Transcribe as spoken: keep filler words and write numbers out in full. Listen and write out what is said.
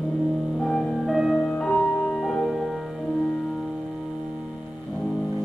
(no speech)